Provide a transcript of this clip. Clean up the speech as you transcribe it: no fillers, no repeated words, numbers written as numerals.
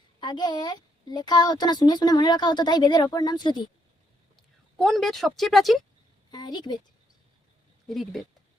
আগে লেখা হতো না, শুনে শুনে মনে রাখা হতো, তাই বেদের অপর নাম শ্রুতি। কোন বেদ সবচেয়ে প্রাচীন? ঋগ্বেদ। ঋগ্বেদ।